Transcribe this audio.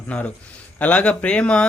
అంటున్నారు. అలాగా ప్రేమ.